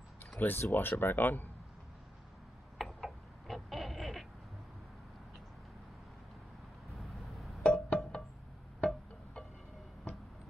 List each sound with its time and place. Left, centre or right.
0.4 s speech: left
2.8 s a sound: centre
6.9 s vehicle: centre
7.6 s music: left